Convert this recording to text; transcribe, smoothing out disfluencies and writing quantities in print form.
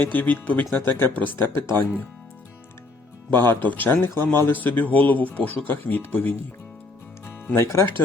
Знайти відповідь на таке просте питання? Багато вчених ламали собі голову в пошуках відповіді. Найкраще.